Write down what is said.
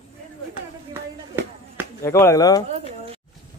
एका लागला.